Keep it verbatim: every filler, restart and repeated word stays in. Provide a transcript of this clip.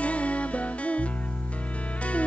Bahu.